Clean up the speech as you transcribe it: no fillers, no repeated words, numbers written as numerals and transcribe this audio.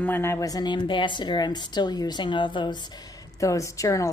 When I was an ambassador, I'm still using all those journals.